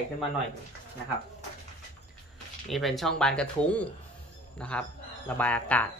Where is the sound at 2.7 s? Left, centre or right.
Centre.